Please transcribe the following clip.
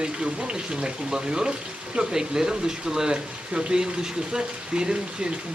Gerekiyor. Bunun için ne kullanıyoruz? Köpeklerin dışkıları. Köpeğin dışkısı derinin içerisinde.